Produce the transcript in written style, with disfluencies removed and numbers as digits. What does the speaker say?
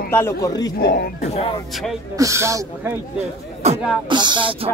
Lo corriste. Chau, hater, chau, hater. Era batalla.